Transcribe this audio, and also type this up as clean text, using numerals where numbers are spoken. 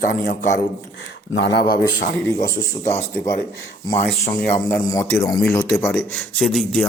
স্থানীয় কারোর নানাভাবে শারীরিক অসুস্থতা আসতে পারে, মায়ের সঙ্গে আপনার মতের অমিল হতে পারে, সেদিক দিয়ে।